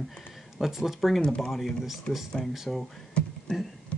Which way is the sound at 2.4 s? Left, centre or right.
Centre.